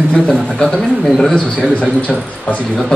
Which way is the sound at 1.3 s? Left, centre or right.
Left.